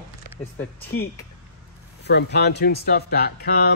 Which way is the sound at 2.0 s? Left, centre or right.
Left.